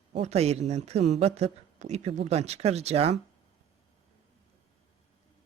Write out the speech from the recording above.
Orta yerinden tığımı batıp bu ipi buradan çıkaracağım.